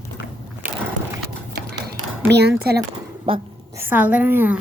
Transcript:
Bir an bak saldırmıyor.